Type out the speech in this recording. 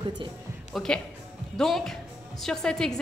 Côté. Ok? Donc, sur cet exercice,